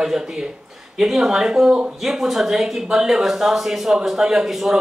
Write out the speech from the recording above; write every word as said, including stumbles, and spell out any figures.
जाती है। यदि हमारे को ये पूछा जाए कि बाल्यावस्था, शैशवावस्था या किशोर।